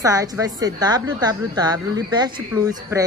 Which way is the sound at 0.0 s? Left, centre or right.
Centre.